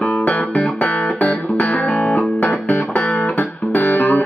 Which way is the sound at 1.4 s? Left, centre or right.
Left.